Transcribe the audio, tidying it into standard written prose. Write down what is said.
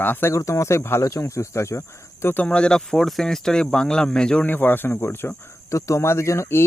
আশা করি তোমরা সবাই ভালো আছো এবং সুস্থ আছো। তো তোমরা যারা ফোর্থ সেমিস্টারে বাংলা মেজর নিয়ে পড়াশোনা করছো, তো তোমাদের জন্য এই